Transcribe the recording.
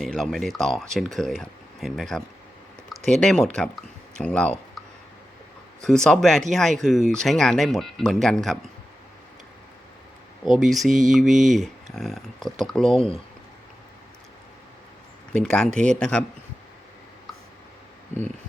นี่เราไม่ได้ต่อเช่นเคยครับ เห็นไหมครับ test ได้หมดครับของเรา คือซอฟต์แวร์ที่ให้คือใช้งานได้หมดเหมือนกันครับ OBC EV กดตกลง เป็นการ test นะครับ